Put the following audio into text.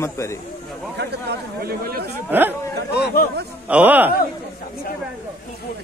مت پرے۔ ہاں؟ اوا۔